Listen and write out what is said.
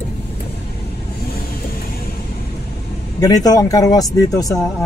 Ganito ang car wash dito sa